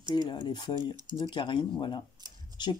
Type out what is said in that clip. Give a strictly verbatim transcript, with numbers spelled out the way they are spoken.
Et là, les feuilles de Karine, voilà. J'ai